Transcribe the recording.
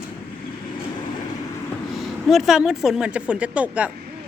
มืดฟ้ามืดฝนเหมือนจะฝนจะตกอะ